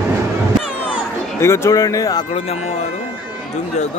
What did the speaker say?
ఇదిగో చూడండి, అక్కడ ఉంది అమ్మవారు. జూమ్ చేద్దాం.